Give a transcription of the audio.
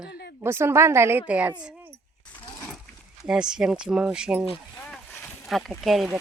बसून बांधायला येते आज. अशी आमची मावशी आका कॅरी.